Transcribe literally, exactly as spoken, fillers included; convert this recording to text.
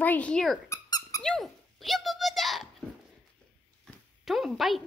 Right here. You. Don't bite.